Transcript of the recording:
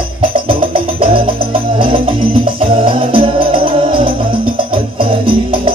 مولد الهدي سلامة. أنت.